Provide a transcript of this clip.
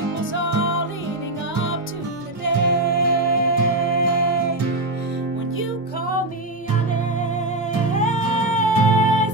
Was all leading up to the day when you called me honest.